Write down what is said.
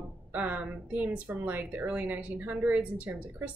themes from like the early 1900s in terms of Christmas.